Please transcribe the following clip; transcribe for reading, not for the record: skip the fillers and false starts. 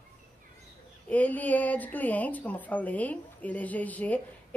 Ele é de cliente, como eu falei, ele é GG.